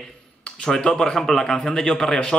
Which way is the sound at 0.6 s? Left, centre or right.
Centre.